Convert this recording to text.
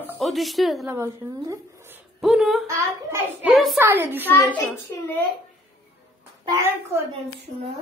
O düştü mesela bak şimdi. Arkadaşlar. Bunu sadece düşürüyor. Kardeşini ben koydum şunu.